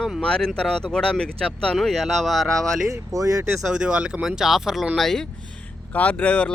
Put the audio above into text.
మారిన తర్వాత కూడా మీకు చెప్తాను ఎలా రావాలి. కువైటీ సౌదీ వాళ్ళకి మంచి ఆఫర్లు ఉన్నాయి. కార్ డ్రైవర్లు.